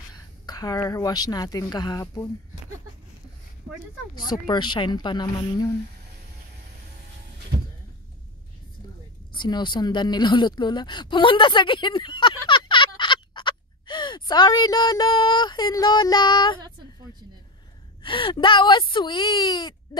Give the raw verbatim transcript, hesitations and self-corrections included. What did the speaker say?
Car wash natin kahapon. Where does the water Super shine pa naman yun. Sinusundan ni Lolo at Lola. Pumunta sa gitna. Sorry, Lolo and Lola. That's unfortunate. That was sweet.